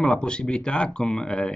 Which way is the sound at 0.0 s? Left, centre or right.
Left.